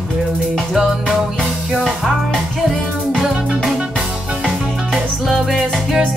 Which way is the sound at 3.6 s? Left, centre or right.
Right.